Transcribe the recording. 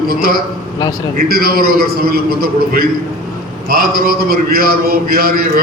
కొంత, ఎన్టీ రామారావు గారి సమయంలో కొంత కూడా పోయింది. ఆ తర్వాత మరి విఆర్ఓ, విఆర్ఏ.